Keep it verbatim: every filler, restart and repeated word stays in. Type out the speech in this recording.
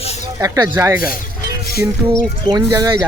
একটা জায়গায়, কিন্তু কোন জায়গায়।